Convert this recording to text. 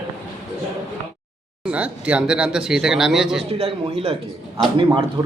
না, টানতে টানতে সিঁড়ি থেকে নামিয়েছে। গোষ্ঠীর এক মহিলাকে আপনি মারধর।